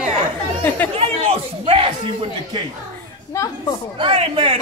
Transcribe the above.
How you gonna smash him with the cake? No. I ain't mad.